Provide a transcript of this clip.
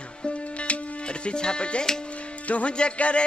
ڏسي ڇا پيو چئي، تنهنجي ڪري.